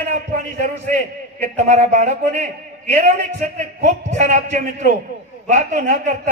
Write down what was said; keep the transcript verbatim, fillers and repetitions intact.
આપવાની જરૂર છે કે તમારા બાળકોને કેળવણી ક્ષેત્રે ખૂબ ધ્યાન આપજો મિત્રો, વાતો ન કરતા.